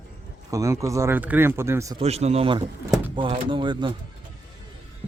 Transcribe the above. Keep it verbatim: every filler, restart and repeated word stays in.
Хвилинку, зараз відкриємо, подивимося точно номер. Погано видно.